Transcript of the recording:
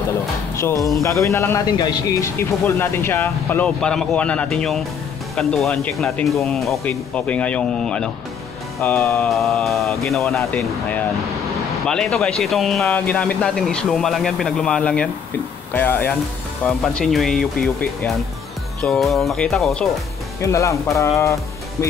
Dalawa. So, ang gagawin na lang natin guys is ifo-fold natin siya paloob para makuha na natin yung kantuhan. Check natin kung okay nga yung ano ginawa natin. Ayan. Bale ito guys, itong ginamit natin is luma lang yan, pinaglumaan lang yan. Kaya ayan, pansin nyo yung UP-UP. Ayan. So nakita ko, so yun na lang para may